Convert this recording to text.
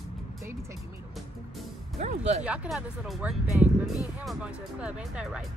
They be taking me to work. Girl, look. Y'all could have this little work thing, but me and him are going to the club. Ain't that right,